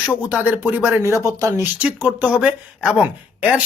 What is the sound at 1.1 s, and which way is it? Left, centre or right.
Speech, right.